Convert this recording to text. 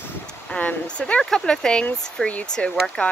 So there are a couple of things for you to work on.